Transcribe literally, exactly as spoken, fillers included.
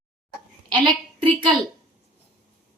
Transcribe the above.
Electrical.